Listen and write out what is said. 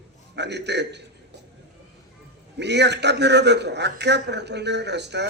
आणि तेच मी एकटा फिरत होतो अख्ख्या प्रपंच रस्ता.